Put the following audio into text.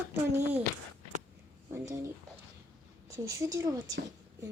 했더니 완전히 지금 휴지로 받치고.